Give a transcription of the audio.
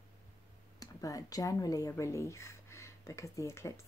But generally a relief, because the eclipse